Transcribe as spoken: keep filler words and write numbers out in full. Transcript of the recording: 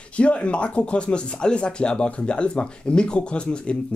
Hier im Makrokosmos ist alles erklärbar, können wir alles machen, im Mikrokosmos eben